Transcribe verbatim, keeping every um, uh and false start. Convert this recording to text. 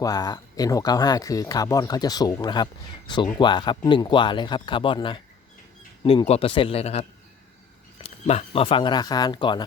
กว่า เอ็น หกเก้าห้า คือคาร์บอนเขาจะสูงนะครับ สูงกว่าครับ หนึ่ง กว่าเลยครับคาร์บอนนะ หนึ่ง กว่าเปอร์เซ็นต์เลยนะครับ มามาฟังราคาก่อนนะ